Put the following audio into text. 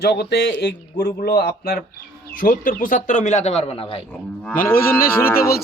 জগতে এই গরুগুলো আপনার 70-75 মিলাতে পারবে না ভাই। মানে ওই জন্যই শুরুতে বলছি।